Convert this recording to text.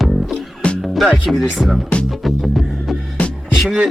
Belki bilirsin ama. Şimdi.